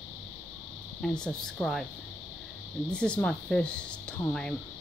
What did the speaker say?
And subscribe. And this is my first time.